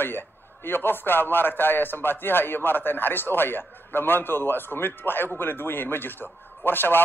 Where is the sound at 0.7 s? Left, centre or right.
Left.